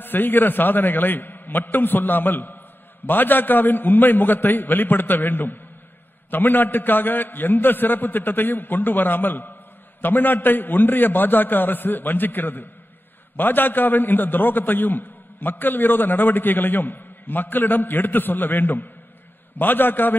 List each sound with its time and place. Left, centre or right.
0.0 s a man's voice: left